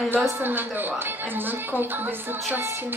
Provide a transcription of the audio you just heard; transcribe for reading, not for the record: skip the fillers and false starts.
I lost another one. I'm not confident to trust you.